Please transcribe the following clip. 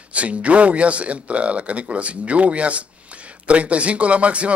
Sin lluvias, entra la canícula sin lluvias. 35 la máxima,